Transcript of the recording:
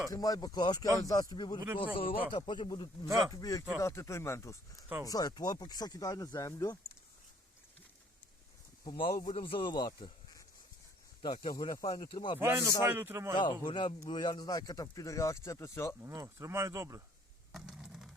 Тримай баклажку, я зараз тобі буду того Будем пробувати, заливати, а потім буду вже тобі кидати той ментос. Та, Все, я твой поки що кидаю на землю. Помалу будемо заливати. Так, я головне файно тримав, бо я не знаю. Файно, файно тримай, добре. Так, головне, бо я не знаю, яка там піде реакція, то все. Ну, тримай добре.